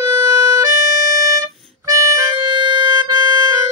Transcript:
(no speech)